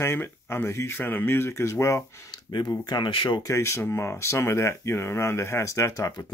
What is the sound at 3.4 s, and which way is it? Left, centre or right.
Speech, left.